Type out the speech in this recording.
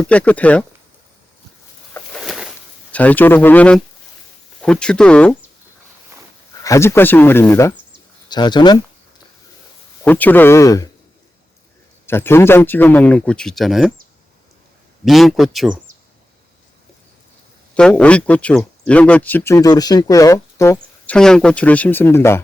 깨끗해요. 자, 이쪽으로 보면은 고추도 가지과 식물입니다. 자, 저는 고추를, 자, 된장 찍어 먹는 고추 있잖아요. 미인고추, 또 오이고추, 이런 걸 집중적으로 심고요. 또 청양고추를 심습니다.